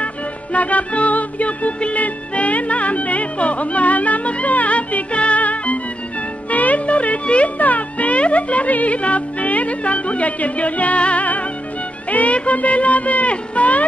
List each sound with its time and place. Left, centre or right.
0.0 s music: left
6.5 s a child's voice: left
12.1 s music: left
12.4 s speech: left